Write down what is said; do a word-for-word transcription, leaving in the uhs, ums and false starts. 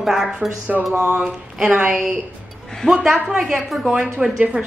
Back for so long, and I, well, that's what I get for going to a different